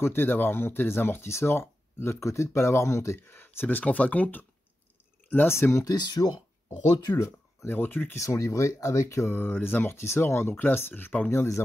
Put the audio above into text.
côté d'avoir monté les amortisseurs, de l'autre côté de ne pas l'avoir monté? C'est parce qu'en fin de compte, là, c'est monté sur rotule. Les rotules qui sont livrées avec les amortisseurs. Hein. Donc là, je parle bien des